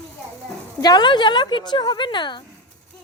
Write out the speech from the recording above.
জ্বালাও জ্বালাও, কিচ্ছু হবে না।